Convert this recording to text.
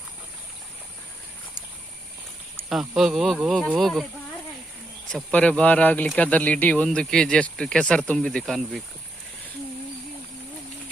ಹಾ, ಹೋಗು ಹೋಗು ಹೋಗು ಹೋಗು. ಚಪ್ಪರೆ ಭಾರ ಆಗ್ಲಿಕ್ಕೆ ಅದರಲ್ಲಿ ಇಡೀ 1 ಕೆಜಿ ಅಷ್ಟು ಕೆಸರು ತುಂಬಿದೆ ಕಾಣ್ಬೇಕು.